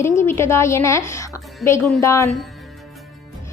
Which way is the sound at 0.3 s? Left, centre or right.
Centre.